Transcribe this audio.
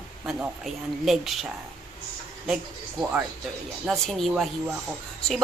Manok, ayan, leg siya. Leg quarter, ayan. Tapos hiniwa-hiwa ko. So, iba